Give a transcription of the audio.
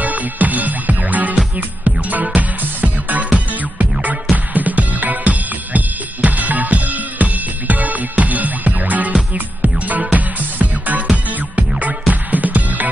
(no speech)